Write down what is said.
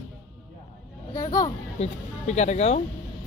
We gotta go. We gotta go?